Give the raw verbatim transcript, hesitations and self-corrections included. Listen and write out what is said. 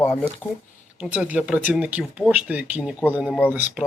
Пам'ятку. Ну, це для працівників пошти, які ніколи не мали справи.